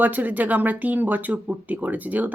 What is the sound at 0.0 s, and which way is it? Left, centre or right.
Speech, right.